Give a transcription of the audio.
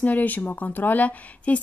Režimo kontrolę.